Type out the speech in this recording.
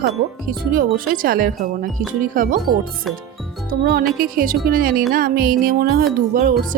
খাবো। খিচুড়ি অবশ্যই চালের খাবো না, খিচুড়ি খাবো ওটসের। তোমরা অনেকে খেয়েছো কিনা জানি না, আমি এই নিয়ে মনে হয় দুবার ওটসের।